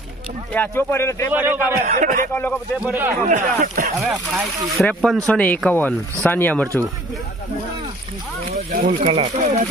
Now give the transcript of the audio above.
એ આ 54 એટલે 53 51, 53 51 લોકો, 53 51. 5351 સાનિયા મરચું. ફૂલ કલર.